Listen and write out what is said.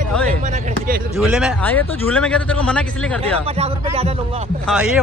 ओए, झूले में आए तो झूले में गया तो तेरे को मना किस लिए कर दिया? 50 रुपए ज्यादा लूंगा। हाँ ये।